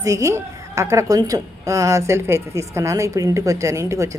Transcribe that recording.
దిగి అక్కడ కొంచెం సెల్ఫీ అయితే తీసుకున్నాను. ఇప్పుడు ఇంటికి వచ్చాను. ఇంటికి వచ్చిన.